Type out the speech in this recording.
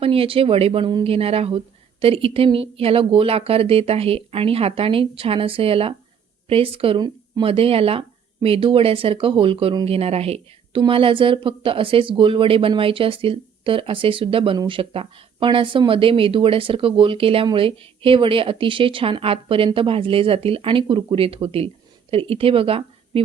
आपण याचे वडे बनवून घेणार आहोत. तर इथे मी याला गोल आकार देत आहे आणि हाताने छान असं याला प्रेस करून मध्ये याला मेदूवड्यासारखं होल करून घेणार आहे. तुम्हाला जर फक्त असेच गोल वडे बनवायचे असतील तर असे सुद्धा बनवू शकता, पण असं मध्ये मेदूवड्यासारखं गोल केल्यामुळे हे वडे अतिशय छान आतपर्यंत भाजले जातील आणि कुरकुरीत होतील. तर इथे बघा, मी